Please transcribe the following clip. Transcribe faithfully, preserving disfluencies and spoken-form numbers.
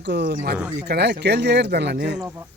ఇక్కడ కేలు చేయరు దానిని.